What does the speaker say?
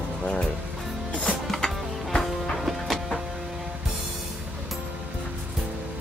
ได้